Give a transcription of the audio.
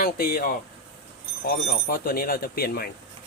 นั่งตีออก คอมันออกเพราะตัวนี้เราจะเปลี่ยนใหม่